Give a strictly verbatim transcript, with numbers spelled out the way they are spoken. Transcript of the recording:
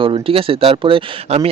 পারবেন, ঠিক আছে? তারপরে আমি।